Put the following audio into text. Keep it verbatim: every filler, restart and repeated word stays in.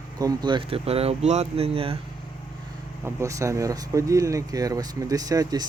Комплекти переобладнання або самі розподільники R вісімдесят.